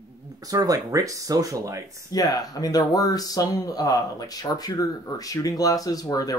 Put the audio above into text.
sort of like rich socialites. Yeah, I mean, there were some like sharpshooter or shooting glasses where they